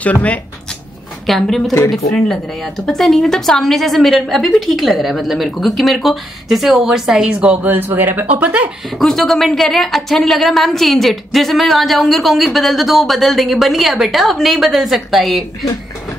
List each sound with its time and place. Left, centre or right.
0.0 s speech: left
1.2 s a woman's voice: centre
7.6 s speech: right
8.3 s speech: right
8.9 s a woman's voice: centre